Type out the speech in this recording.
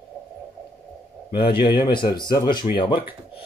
ما جاية ما يسأل بزاف، غير شوية برك.